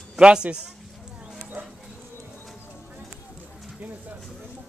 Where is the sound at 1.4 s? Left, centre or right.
Right.